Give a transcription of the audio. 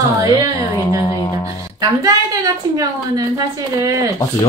1년이면 괜찮습니다. 남자애들 같은 경우는 사실은 맞죠.